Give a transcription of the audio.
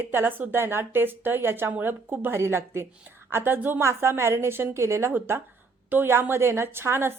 त्याला सुद्धा आहे ना टेस्ट याच्यामुळे खूप भारी लागते. आता जो मासा मॅरिनेशन केलेला होता तो यामध्ये ना छान.